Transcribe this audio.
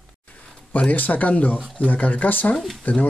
Para ir sacando la carcasa tenemos